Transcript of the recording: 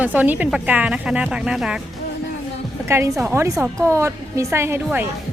ส่วนโซนนี้เป็นปากกานะคะ น่ารักน่ารัก ปากกาดินสอ อ๋อดินสอกด มีไส้ให้ด้วย